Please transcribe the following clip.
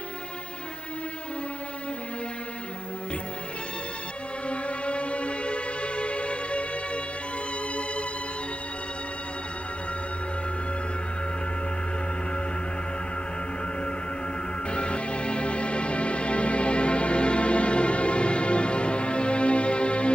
(no speech)